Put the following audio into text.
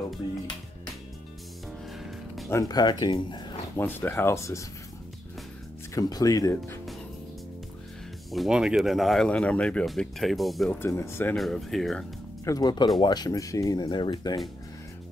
Be unpacking once the house is completed. We want to get an island or maybe a big table built in the center of here, because we'll put a washing machine and everything.